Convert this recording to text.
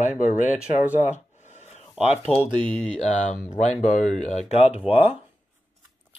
Rainbow Rare Charizard. I've pulled the Rainbow Gardevoir.